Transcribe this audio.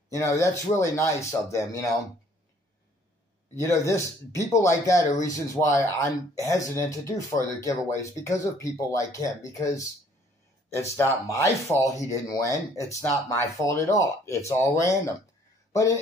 You know, that's really nice of them, you know. You know, this people like that are reasons why I'm hesitant to do further giveaways, because of people like him, because it's not my fault he didn't win. It's not my fault at all. It's all random. But